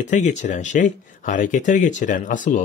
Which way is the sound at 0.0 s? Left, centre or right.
Left.